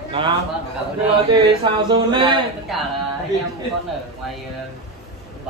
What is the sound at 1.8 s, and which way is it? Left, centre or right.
Speech, centre.